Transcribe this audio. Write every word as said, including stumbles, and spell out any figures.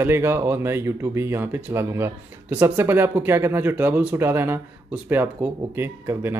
चलेगा और मैं यूट्यूब भी यहाँ पे चला लूँगा। तो सबसे पहले आपको क्या करना है, जो ट्रबल शूट आ रहा है ना उस पर आपको ओके कर देना।